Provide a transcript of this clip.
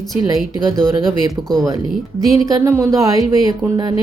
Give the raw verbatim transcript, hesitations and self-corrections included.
Light గా దోరగా వేపుకోవాలి. దీనికన్నా ముందు ఆయిల్ వేయకుండానే.